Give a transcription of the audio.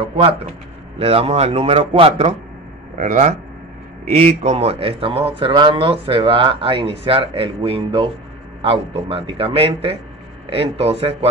4. Le damos al número 4, ¿verdad? Y como estamos observando, se va a iniciar el Windows automáticamente. Entonces,